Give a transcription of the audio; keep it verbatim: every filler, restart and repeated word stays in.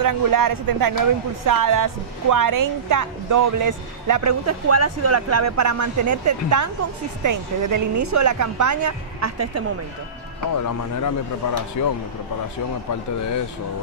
Cuadrangulares, setenta y nueve impulsadas, cuarenta dobles. La pregunta es, ¿cuál ha sido la clave para mantenerte tan consistente desde el inicio de la campaña hasta este momento? No, de la manera de mi preparación, mi preparación es parte de eso.